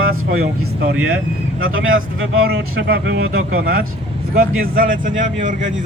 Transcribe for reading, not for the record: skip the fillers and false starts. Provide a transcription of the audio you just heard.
Ma swoją historię, natomiast wyboru trzeba było dokonać zgodnie z zaleceniami organizatorów.